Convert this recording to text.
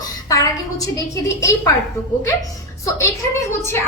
তার আগে হচ্ছে দেখিয়ে দিই এই পার্টটুকু। ওকে, সো এখানে হচ্ছে।